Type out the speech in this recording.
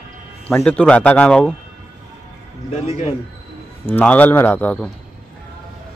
बंटी तू रहता कहाँ है बाबू? दिल्ली के नागल में रहता तू।